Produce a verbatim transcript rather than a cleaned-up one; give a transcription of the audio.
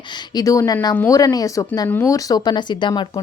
ಇದು ನನ್ನ ಮೂರನೆಯ ಸೋಪ್. ನಾನು ಮೂರು ಸೋಪನ್ನು ಸಿದ್ಧ ಮಾಡ್ಕೊಂಡು.